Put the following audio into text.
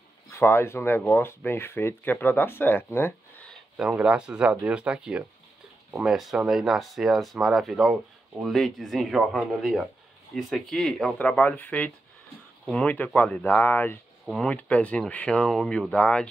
Faz um negócio bem feito que é para dar certo, né? Então, graças a Deus, tá aqui, ó. Começando aí a nascer as maravilhosas, o leitezinho jorrando ali, ó. Isso aqui é um trabalho feito com muita qualidade, com muito pezinho no chão, humildade.